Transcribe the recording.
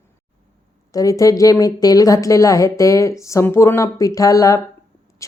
तर इथे जे मी तेल घातलेलं आहे ते संपूर्ण पिठाला.